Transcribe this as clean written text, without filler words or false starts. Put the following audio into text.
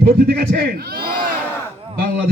Vote দিতে গেছেন? বাংলাদেশ।